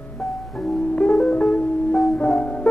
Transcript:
(no speech)